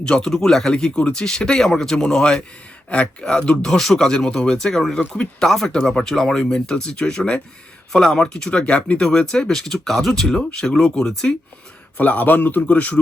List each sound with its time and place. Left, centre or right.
0.0 s speech: centre
4.9 s a man's voice: centre
5.5 s speech: centre
11.9 s a man's voice: left